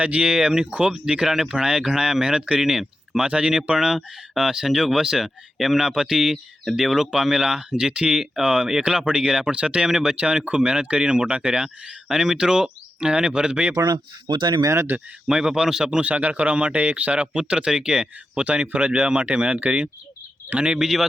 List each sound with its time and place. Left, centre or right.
0.0 s speech: right
0.3 s speech: centre
0.7 s speech: right
3.8 s speech: centre
12.0 s speech: centre
14.9 s speech: right
15.3 s speech: centre
16.0 s speech: right
20.7 s speech: centre